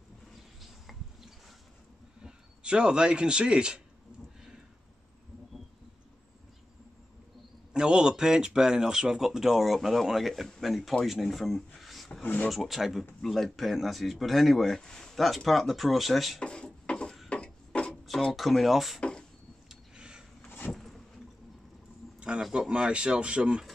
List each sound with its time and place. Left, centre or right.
0.6 s a sound: centre
2.2 s speech: centre
7.7 s a man's voice: centre
12.2 s speech: left
12.4 s speech: centre
14.8 s speech: centre
16.3 s a sound: centre
18.3 s speech: centre
18.9 s a sound: centre
19.7 s a sound: centre
20.4 s vehicle: left
20.7 s vehicle: centre
22.4 s speech: centre